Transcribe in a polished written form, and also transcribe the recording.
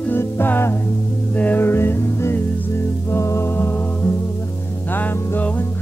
Goodbye, they're invisible. I'm going.